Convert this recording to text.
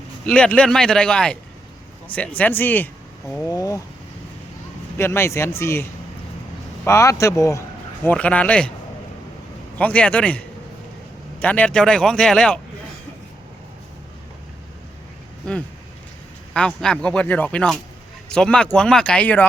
เลื่อนไมล์เท่าใดก็อ้าย 140,000 โอ้ เลื่อนไมล์ 140,000 ป๊าด เทอร์โบ โหดขนาดเลย ของแท้ตัวนี้ จารย์แอดเจ้าได้ของแท้แล้ว เอา งามกว่าเพิ่นอยู่ดอกพี่น้อง สมมากวางมาไกลอยู่ดอก